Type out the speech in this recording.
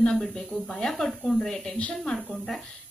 ಬಿಡ್ಬೇಕು. ಭಯ ಪಟ್ಕೊಂಡ್ರೆ, ಟೆನ್ಷನ್ ಮಾಡ್ಕೊಂಡ್ರೆ.